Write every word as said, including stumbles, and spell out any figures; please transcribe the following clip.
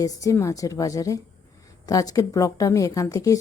এসেছি মাছের বাজারে। তো আজকের ব্লগটা আমি এখান থেকেই।